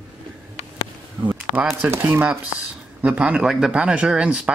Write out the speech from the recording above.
Lots of team-ups. Like the Punisher and